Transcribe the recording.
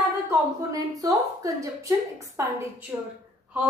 Are the components of consumption expenditure? How